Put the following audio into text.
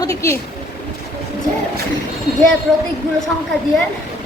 প্রতীক কি? যে প্রতীকগুলো সংখ্যা দিয়ে।